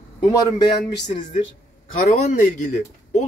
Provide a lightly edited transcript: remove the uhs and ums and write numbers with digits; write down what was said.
Umarım beğenmişsinizdir. Karavanla ilgili.